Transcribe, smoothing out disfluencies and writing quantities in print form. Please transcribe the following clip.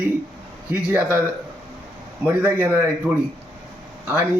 ही जी आता मलिदा घेणार आहे टोळी आणि.